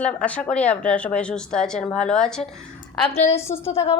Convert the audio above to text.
আশা করি আপনারা সবাই সুস্থ আছেন, ভালো আছেন। আপনাদের সুস্থ থাকা।